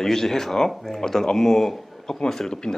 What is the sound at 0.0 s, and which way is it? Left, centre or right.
Speech, centre.